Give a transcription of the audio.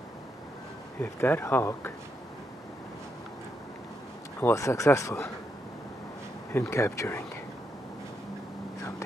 If that hawk was successful in capturing something.